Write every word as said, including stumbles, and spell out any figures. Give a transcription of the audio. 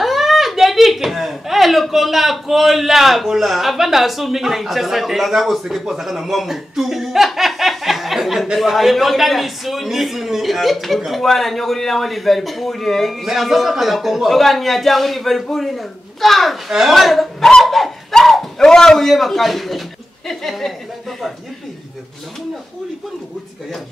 Ah, Dedike. Eh, Lokonga akola. Akola. Avanda aso mingi na Kinshasa te. Naza koseke mpo azalaka na mwa motu. Ebota misuni. Misuni, en tout cas. Mutu wana nyokolila yango Liverpool. Mais aza kaka na Congo. Soki aniati yango Liverpool na ewa uye makasi. Mais papa, ye mpe Liverpool namoni akoli, mpo nini bokotika ya?